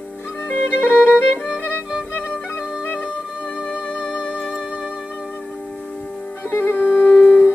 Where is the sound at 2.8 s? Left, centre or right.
Left.